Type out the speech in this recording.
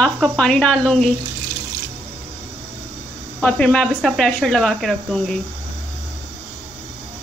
Half cup पानी डाल दूँगी और फिर मैं अब इसका प्रेशर लगा के रख दूँगी।